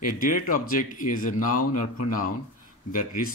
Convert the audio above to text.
A direct object is a noun or pronoun that